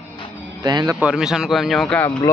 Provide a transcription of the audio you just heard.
ᱛᱮᱦᱮᱧ ᱫᱚ ᱯᱟᱨᱢᱤᱥᱚᱱ ᱠᱚ ᱮᱢ ᱧᱚᱜ ᱠᱟᱜᱼᱟ᱾